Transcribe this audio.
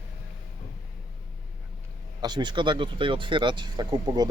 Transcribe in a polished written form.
Aż mi szkoda go tutaj otwierać w taką pogodę.